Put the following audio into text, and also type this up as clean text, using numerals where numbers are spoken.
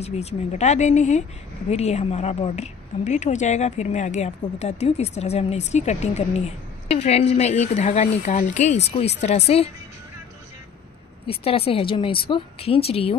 बीच बीच में घटा देने हैं, तो फिर ये हमारा बॉर्डर कंप्लीट हो जाएगा। फिर मैं आगे आपको बताती हूँ किस तरह से हमने इसकी कटिंग करनी है। फ्रेंड्स, मैं एक धागा निकाल के इसको इस तरह से है जो मैं इसको खींच रही हूँ।